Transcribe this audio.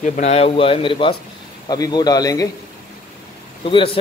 ये बनाया हुआ है मेरे पास, अभी वो डालेंगे क्योंकि रस्से।